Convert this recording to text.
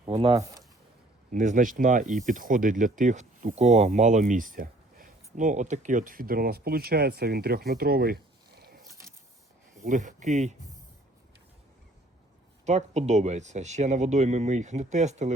Вона незначна і підходить для тих, у кого мало місця. Ну, отакий от фідер у нас виходить, він трьохметровий, легкий. Так подобається. Ще на водоймі ми їх не тестили.